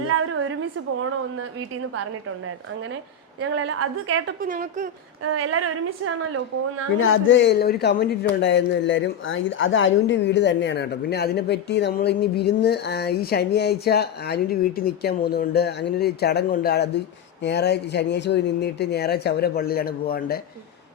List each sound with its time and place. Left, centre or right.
0.1 s a sound: right
3.4 s a woman's voice: right
4.4 s a woman's voice: right
5.2 s a woman's voice: right
7.0 s speech: left